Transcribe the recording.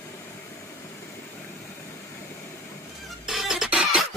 (no speech)